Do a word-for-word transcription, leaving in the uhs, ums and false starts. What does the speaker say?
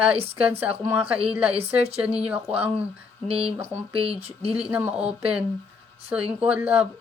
Scan sa akong mga kaila, i-search ninyo ako ang name, akong page, dili na ma-open. So inko hala.